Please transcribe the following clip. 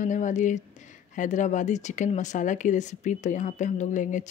होने वाली है हैदराबादी चिकन मसाला की रेसिपी। तो यहाँ पे हम लोग लेंगे।